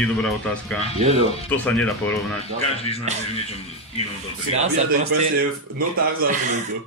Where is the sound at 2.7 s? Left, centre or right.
Centre.